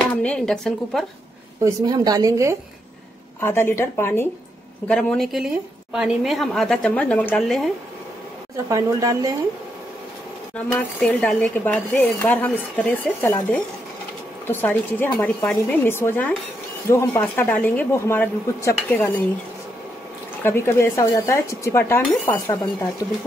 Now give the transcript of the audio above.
हमने इंडक्शन के ऊपर, तो इसमें हम डालेंगे आधा लीटर पानी गर्म होने के लिए। पानी में हम आधा चम्मच नमक डाल रहे हैं, रिफाइंड ऑयल डाल रहे हैं। नमक तेल डालने के बाद में एक बार हम इस तरह से चला दें तो सारी चीज़ें हमारी पानी में मिक्स हो जाएं। जो हम पास्ता डालेंगे वो हमारा बिल्कुल चपकेगा नहीं। कभी कभी ऐसा हो जाता है चिपचिपा टाइम में पास्ता बनता है, तो बिल्कुल।